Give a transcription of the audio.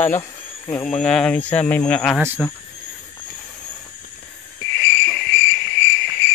Ano, mga minsan may mga ahas, no.